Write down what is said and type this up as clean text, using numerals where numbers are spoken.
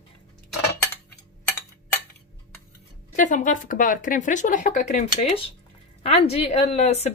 3 مغارف كبار crème fraîche ولا حكه crème fraîche. عندي.